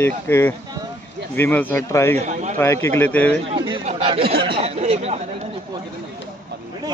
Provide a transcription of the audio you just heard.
एक विमल sir try kick लेते हुए।